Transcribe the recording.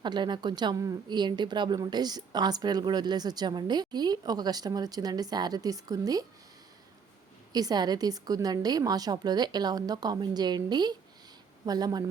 అట్లా నాకు కొంచెం ఈఎన్టీ ప్రాబ్లం ఉంటే హాస్పిటల్ కూడా వదిలేసి వచ్చామండి. ఒక కస్టమర్ వచ్చిందండి, శారీ తీసుకుంది. ఈ శారీ తీసుకుందండి మా షాప్లోదే. ఎలా ఉందో కామెంట్ చేయండి. వాళ్ళ.